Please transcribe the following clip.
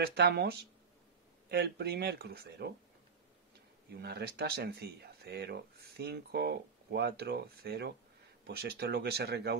Restamos el primer crucero y una resta sencilla, 0, 5, 4, 0. Pues esto es lo que se recauda.